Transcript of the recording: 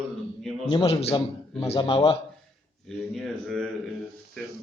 Nie, Nie może być za mała? Nie, że w tym.